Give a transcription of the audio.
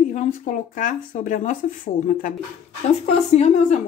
E vamos colocar sobre a nossa forma, tá bom? Então, ficou assim, ó, meus amores.